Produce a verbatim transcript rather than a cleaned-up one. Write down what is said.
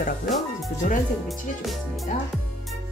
더라고요. 그래서 또 노란색으로 칠해주겠습니다.